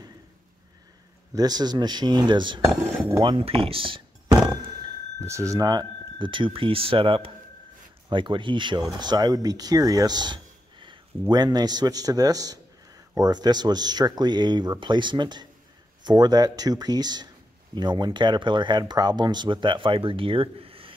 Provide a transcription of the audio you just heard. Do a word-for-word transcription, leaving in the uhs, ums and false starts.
This is machined as one piece. This is not the two-piece setup like what he showed. So I would be curious when they switched to this, or if this was strictly a replacement for that two-piece, you know, when Caterpillar had problems with that fiber gear.